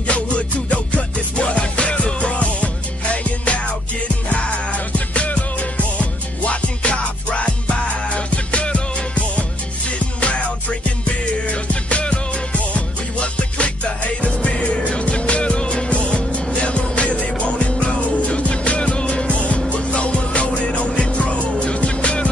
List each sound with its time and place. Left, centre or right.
0.0 s music: left
11.6 s music: left